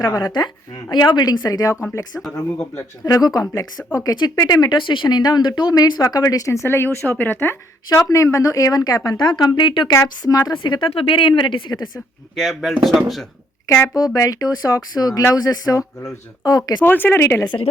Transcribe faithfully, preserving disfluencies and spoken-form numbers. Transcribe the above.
ಬರುತ್ತೆ. ಯಾವ building sir ಇದು? ಯಾವ complex? Raghu complex. Raghu complex, okay. Chickpet metro station ಇಂದ ಒಂದು two minutes walkable distance ಎಲ್ಲ ಇವ್ರ ಶಾಪ್ ಇರುತ್ತೆ. ಶಾಪ್ ನೇಮ್ ಬಂದು A one cap ಅಂತ. ಕಂಪ್ಲೀಟ್ ಕ್ಯಾಪ್ಸ್ ಮಾತ್ರ ಸಿಗುತ್ತೆ ಅಥವಾ ಬೇರೆ ಏನು ವೆರೈಟಿ ಸಿಗುತ್ತೆ sir? Cap, belt, socks. Cap, belt, socks, ಗ್ಲೌಸಸ್ಸು. Gloves. Okay, wholesale, retail sir ಇದು?